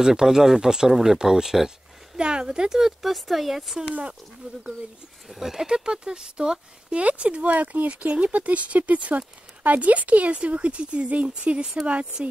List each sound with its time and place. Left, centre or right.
0.0 s speech: centre
2.1 s speech: right; by 3.7 s centre
4.4 s speech: right
5.3 s speech: centre; by 12.2 s right